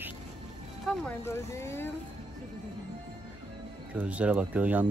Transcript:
Come Rainbow Deal. Gözlere bak, yan.